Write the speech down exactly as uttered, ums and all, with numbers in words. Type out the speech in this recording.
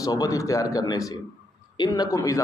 सोहबत इख्तियार करने से। इन्नकुम।